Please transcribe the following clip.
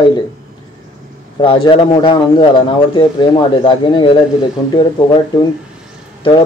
पाहिले. राजाला मोठा आनंद झाला. नावावरती प्रेम आले. दागिने घ्यायला दिले. खुंटीवर पोगाट ठेवून तळ.